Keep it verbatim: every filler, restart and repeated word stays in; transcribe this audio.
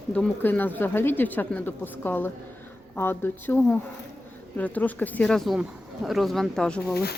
До муки нас взагалі дівчат не допускали, а до цього вже трошки всі разом розвантажували.